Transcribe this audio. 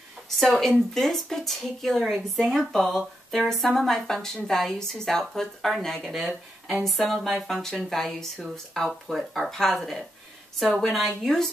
So in this particular example, there are some of my function values whose outputs are negative and some of my function values whose output are positive. So when I use